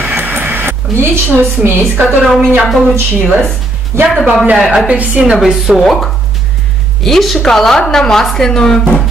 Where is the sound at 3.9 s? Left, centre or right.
Right.